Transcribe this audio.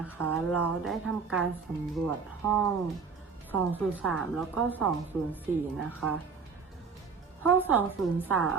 นะคะเราได้ทำการสำรวจห้อง 203 แล้วก็ 204 นะคะ ห้อง 203